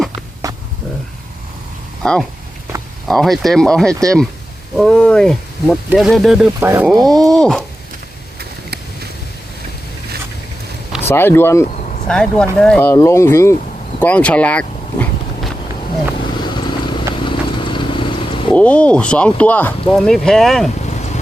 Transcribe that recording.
เอา เอาให้เต็ม เอาให้เต็ม โอ้ย หมด เดี๋ยว เดี๋ยว เดี๋ยว ไป โอ้ สายด่วน สายด่วนเลย ลงถึงกองฉลาก โอ้ สองตัว บ่มีแพง